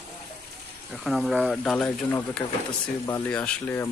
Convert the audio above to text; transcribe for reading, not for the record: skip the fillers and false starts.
এখন আমরা ডালাইয়ের জন্য অপেক্ষা করতেছি, বালি আসলে।